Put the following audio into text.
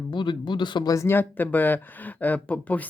Буду соблазнять тебе по,